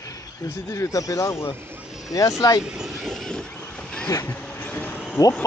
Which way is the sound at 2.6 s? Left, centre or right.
Centre.